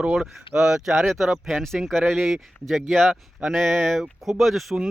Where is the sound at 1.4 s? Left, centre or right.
Centre.